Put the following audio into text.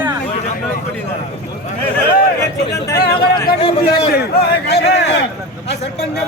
આ સરપંચ.